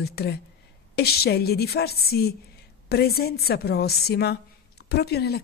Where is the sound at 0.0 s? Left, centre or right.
Left.